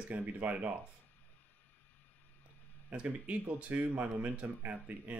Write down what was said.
It's going to be divided off. And it's going to be equal to my momentum at the